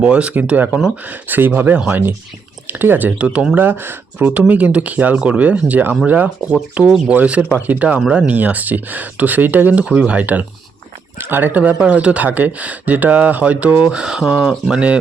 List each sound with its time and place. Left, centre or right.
0.0 s speech: centre
3.2 s speech: centre
3.5 s speech: right